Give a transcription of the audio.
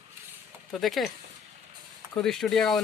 तो देखे खुद स्टूडियो का।